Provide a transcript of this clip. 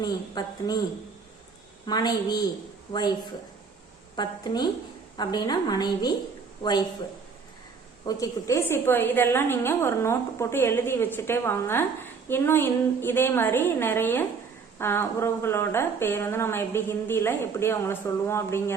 பத்னி மனைவி, ஒய்ஃப். பத்னி அப்படின்னா மனைவி, ஒய்ஃப். ஓகே குட்டீஸ், இப்போ இதெல்லாம் நீங்கள் ஒரு நோட் போட்டு எழுதி வச்சுட்டே வாங்க. இன்னும் இதே மாதிரி நிறைய உறவுகளோட பேர் வந்து நம்ம எப்படி ஹிந்தியில் எப்படி அவங்கள சொல்லுவோம் அப்படிங்கிற.